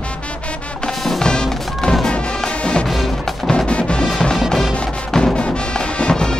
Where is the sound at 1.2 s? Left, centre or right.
Centre.